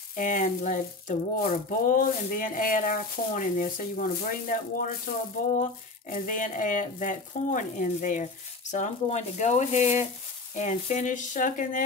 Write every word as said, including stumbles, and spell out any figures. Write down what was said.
And let the water boil and then add our corn in there. So you want to bring that water to a boil and then add that corn in there. So I'm going to go ahead and finish shucking that.